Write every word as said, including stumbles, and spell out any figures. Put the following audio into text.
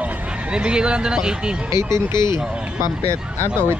Binibigay ko lang doon ng eighteen. eighteen K. Oo. Pampet. Ano to, with